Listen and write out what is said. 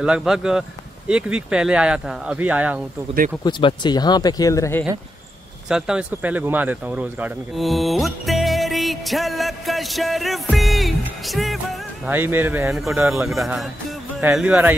लगभग एक वीक पहले आया था, अभी आया हूँ। तो देखो कुछ बच्चे यहाँ पे खेल रहे हैं। चलता हूँ, इसको पहले घुमा देता हूँ रोज़ गार्डन के। तेरी झलक शर्फी। भाई मेरे बहन को डर लग रहा है, पहली बार आई।